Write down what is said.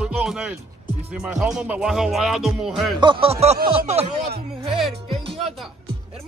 Con él. Y si me robo, me voy a robar a tu mujer. Oh, me robo a tu mujer, qué idiota.